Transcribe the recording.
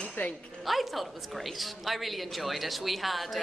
You think? I thought it was great. I really enjoyed it. We had